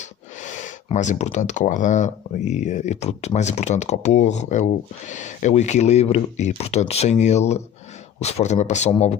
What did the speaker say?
Mais importante que o Adán e mais importante que o Porro, é o equilíbrio e, portanto, sem ele o Sporting vai passar um mau.